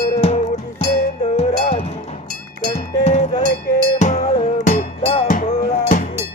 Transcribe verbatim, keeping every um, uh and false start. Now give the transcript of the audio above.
उठी शेंदुराची, कंठे झळके माळ मुक्ता फळाची.